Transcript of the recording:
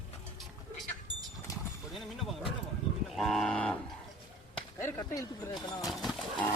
கயிறு கட்டை இழுத்து போடுறேன்.